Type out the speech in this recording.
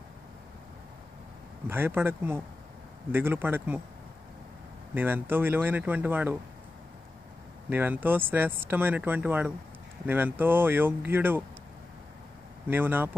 భయపడకుము, దిగులు పడకుము. నీవెంతో విలువైనటువంటి వాడు, నీవెంతో శ్రేష్టమైనటువంటి వాడు, నీవెంతో యోగ్యుడు. నీవు నా